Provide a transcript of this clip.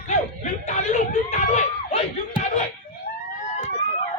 เร็วลืมตาด้วยลูกลืมตาด้วยเฮ้ยลืมตาด้วย